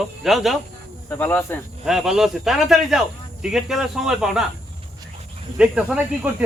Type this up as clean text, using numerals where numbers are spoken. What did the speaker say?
যাও যাও। স্যার ভালো আছেন? হ্যাঁ ভালো আছি, তাড়াতাড়ি যাও, টিকিট কেনার সময় পাও না, দেখতেছো না কি করতে।